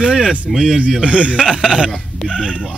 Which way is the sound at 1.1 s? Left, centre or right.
Right.